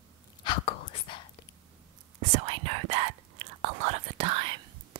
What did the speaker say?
How cool is that? So I know that a lot of the time,